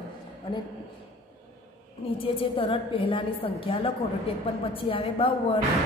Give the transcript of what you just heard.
અને નીચે છે તરત પહેલાંની સંખ્યા લખો, તો 53 પછી આવે 52.